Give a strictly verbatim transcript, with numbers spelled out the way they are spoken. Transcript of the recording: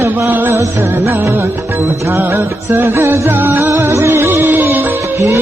वासना तुझ्या सहजावे.